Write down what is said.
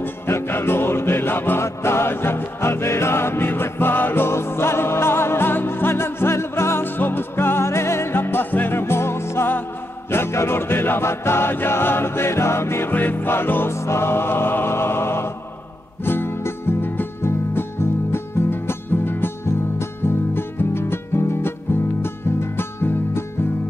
Y al calor de la batalla arderá mi refalosa. Salta, lanza, lanza el brazo, buscaré la paz hermosa. Y al calor de la batalla arderá mi refalosa.